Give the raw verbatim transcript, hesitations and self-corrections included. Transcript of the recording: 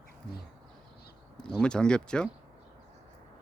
네. 너무 정겹죠?